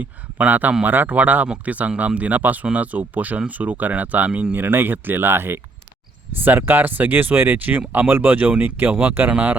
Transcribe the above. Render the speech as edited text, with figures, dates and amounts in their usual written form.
पण आता मराठवाडा मुक्तीसंग्राम दिनापासूनच उपोषण सुरू करण्याचा आम्ही निर्णय घेतलेला आहे. सरकार सगळे सोयऱ्याची अंमलबजावणी केव्हा करणार?